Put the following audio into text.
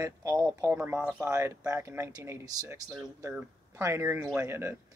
All polymer modified back in 1986. They're pioneering the way in it.